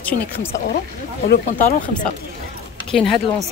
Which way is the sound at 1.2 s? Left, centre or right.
Left.